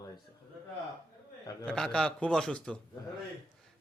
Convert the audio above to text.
হয়েছে। তা কাকা খুব অসুস্থ।